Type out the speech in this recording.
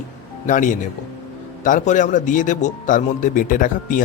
নাড়িয়ে নেব। তারপরে আমরা দিয়ে দেব তার মধ্যে বেটে রাখা পেঁয়াজ।